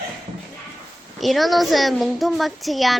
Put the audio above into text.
이런 옷은 몸통 박치기.